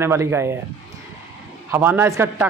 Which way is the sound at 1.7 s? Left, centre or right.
Centre.